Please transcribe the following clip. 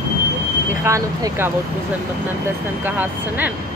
Մի խանութ եկա, որ կուզեմ մտնեմ, տեսնեմ կհասցնեմ։